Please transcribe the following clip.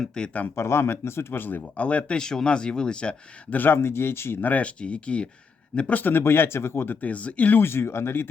Там парламент, не суть важливо. Але те, що у нас з'явилися державні діячі, нарешті, які не просто не бояться виходити з ілюзією аналітики.